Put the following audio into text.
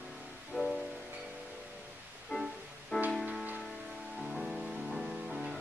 (no speech)